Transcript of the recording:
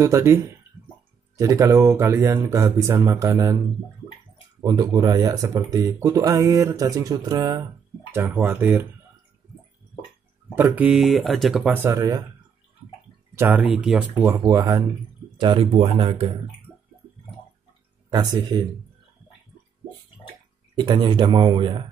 Itu tadi. Jadi kalau kalian kehabisan makanan untuk burayak seperti kutu air, cacing sutra, jangan khawatir. Pergi aja ke pasar ya, cari kios buah-buahan, cari buah naga, kasihin. Ikannya sudah mau ya.